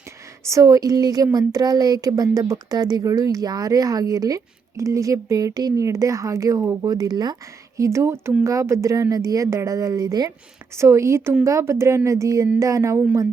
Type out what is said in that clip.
So ಇಲ್ಲಿಗೆ ಮಂತ್ರಾಲಯಕ್ಕೆ ಬಂದ ಭಕ್ತಾದಿಗಳು ಯಾರೇ ಆಗಿರಲಿ ಇಲ್ಲಿಗೆ ಭೇಟಿ ನೀಡದೆ ಹಾಗೆ ಹೋಗೋದಿಲ್ಲ. ಇದು ತುಂಗಭದ್ರಾ ನದಿಯ ದಡದಲ್ಲಿದೆ. ಸೊ ಈ ತುಂಗಭದ್ರಾ ನದಿಯಿಂದ ನಾವು.